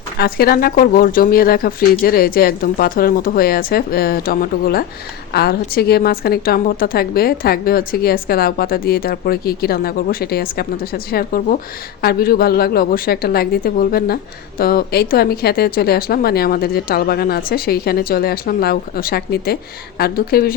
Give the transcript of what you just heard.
আজকে রান্না করবো জমিয়ে রাখা ফ্রিজের এই যে একদম পাথরের মতো হয়ে আছে টমেটোগুলা। আর হচ্ছে গিয়ে মাঝখানে একটু আম ভর্তা থাকবে হচ্ছে গিয়ে আজকে লাউ পাতা দিয়ে তারপরে কি কি রান্না করবো সেটাই আজকে আপনাদের সাথে শেয়ার করব। আর ভিডিও ভালো লাগলে অবশ্যই একটা লাইক দিতে বলবেন না। তো এই তো আমি খেতে চলে আসলাম, মানে আমাদের যে টাল বাগান আছে সেইখানে চলে আসলাম লাউ শাক নিতে। আর দুঃখের বিষয়।